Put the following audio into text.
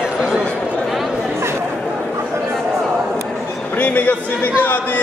Primi classificati.